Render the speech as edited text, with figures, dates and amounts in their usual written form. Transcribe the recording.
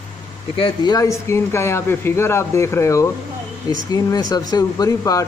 ठीक है, तो यह स्किन का यहाँ पे फिगर आप देख रहे हो। स्किन में सबसे ऊपरी पार्ट।